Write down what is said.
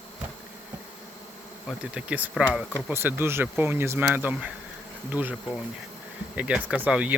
От і такі справи. Корпуси дуже повні з медом, дуже повні. Як я сказав, їм.